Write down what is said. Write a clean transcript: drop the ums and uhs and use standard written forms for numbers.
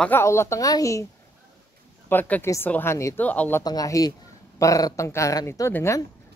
Maka Allah tengahi perkekisruhan itu, Allah tengahi pertengkaran itu dengan